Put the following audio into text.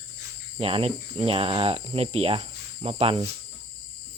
หญ้าเนเปียมาปั่น